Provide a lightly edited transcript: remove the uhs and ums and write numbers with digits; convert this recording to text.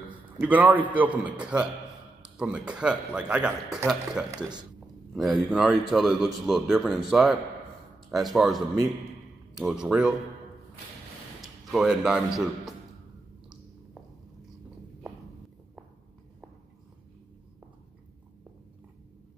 You can already feel from the cut, like I gotta cut this. Yeah, you can already tell that it looks a little different inside. As far as the meat, it looks real. Let's go ahead and dive into it.